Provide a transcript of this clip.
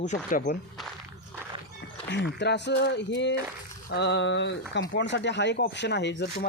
बघू शकतो आपण. तर असं हे कंपाऊंडसाठी हा एक ऑप्शन आहे. जर तुम्हाला.